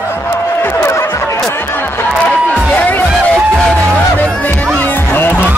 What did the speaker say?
I see very little clothing on this man here. Oh my.